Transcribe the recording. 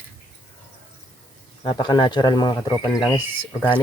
Napaka-natural mga katropa ng langis, organic.